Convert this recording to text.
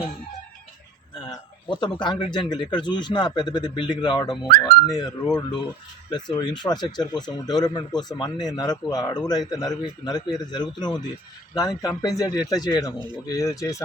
మొత్తం concrete jungle, ఎక్కడ చూసినా పెద్ద పెద్ద బిల్డింగ్ రావడము, అన్ని రోడ్లు, ప్లస్ ఇన్ఫ్రాస్ట్రక్చర్ కోసం, డెవలప్మెంట్ కోసం అన్ని అడవులు అయితే నరికివేత జరుగుతూనే ఉంది. దానికి కంపెన్సేట్ ఎట్లా చేయడము? ఒక ఏదో చేసాం.